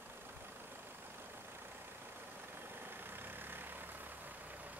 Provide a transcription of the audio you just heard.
(no speech)